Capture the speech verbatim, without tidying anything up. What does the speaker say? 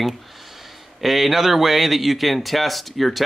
Another way that you can test your